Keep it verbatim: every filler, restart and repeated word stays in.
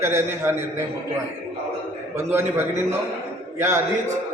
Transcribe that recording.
कार्याने हा निर्णय होतो आहे. बंधू आणि भगिनींनो, याआधीच.